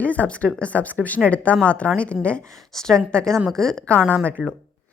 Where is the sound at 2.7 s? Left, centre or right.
Centre.